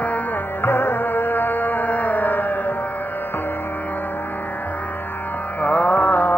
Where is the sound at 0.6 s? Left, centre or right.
Left.